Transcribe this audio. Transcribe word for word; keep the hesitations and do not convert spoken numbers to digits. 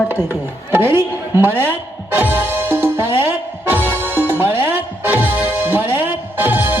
वाटतंय ते. रेडी? मळ्यात, तळ्यात, मळ्यात, मळ्यात.